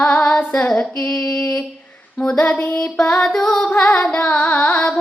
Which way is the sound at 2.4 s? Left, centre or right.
Left.